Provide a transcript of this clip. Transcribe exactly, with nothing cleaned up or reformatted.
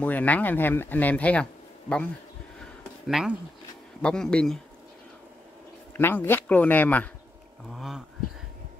Mùa nắng anh em anh em thấy không? Bóng nắng, bóng pin nắng gắt luôn em à. Đó.